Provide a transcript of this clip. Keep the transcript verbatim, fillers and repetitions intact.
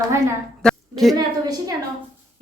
হয় না। বেগুন এত বেশি কেন?